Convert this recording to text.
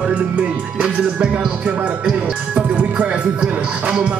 In the million. M's in the bank, I don't care about a opinion. Fuck it, we crash, we feelin'. I'm on my.